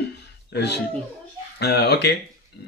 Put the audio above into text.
እሺ፣ okay።